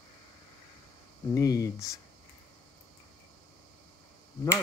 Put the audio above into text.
Needs. No.